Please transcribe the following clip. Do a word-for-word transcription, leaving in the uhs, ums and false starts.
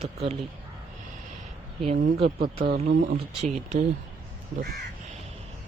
தக்காளி எங்கே பார்த்தாலும் அழைச்சிக்கிட்டு. இந்த.